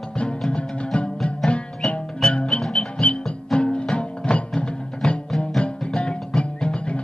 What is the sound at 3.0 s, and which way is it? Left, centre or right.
Music, left.